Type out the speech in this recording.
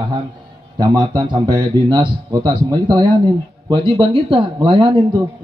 Kecamatan sampai dinas, kota, semuanya kita layanin. Kewajiban kita melayanin tuh.